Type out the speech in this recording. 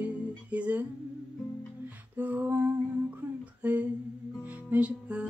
Suffisait de vous rencontrer, mais j'ai peur.